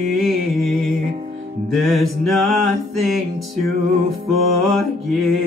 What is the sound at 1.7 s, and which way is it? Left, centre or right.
Music, centre.